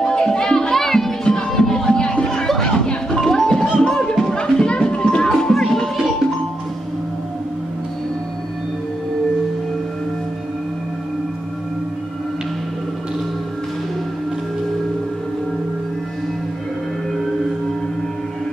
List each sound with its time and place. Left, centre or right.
0.0 s music: centre